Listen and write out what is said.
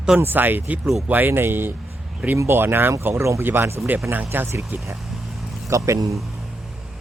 ต้นไทรที่ปลูกไว้ในริมบ่อน้ำของโรงพยาบาลสมเด็จพระนางเจ้าสิริกิติ์ฮะ ก็เป็น